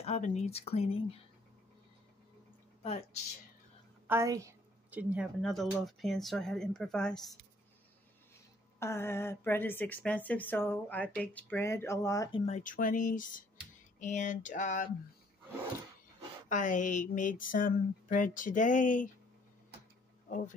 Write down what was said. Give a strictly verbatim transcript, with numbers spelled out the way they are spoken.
The oven needs cleaning, but I didn't have another loaf pan, so I had to improvise. Uh, bread is expensive, so I baked bread a lot in my twenties, and um, I made some bread today. Over.